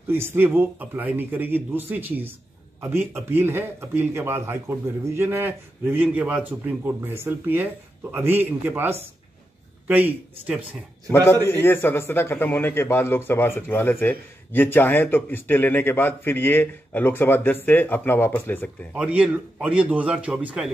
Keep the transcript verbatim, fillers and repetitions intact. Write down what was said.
तो इसलिए वो अप्लाई नहीं करेगी। दूसरी चीज, अभी अपील है, अपील के बाद हाई कोर्ट में रिवीजन है, रिवीजन के बाद सुप्रीम कोर्ट में S L P है, तो अभी इनके पास कई स्टेप्स हैं। मतलब ये सदस्यता खत्म होने के बाद लोकसभा सचिवालय से ये चाहें तो स्टे लेने के बाद फिर ये लोकसभा अध्यक्ष से अपना वापस ले सकते हैं। और ये और ये दो हज़ार चौबीस का।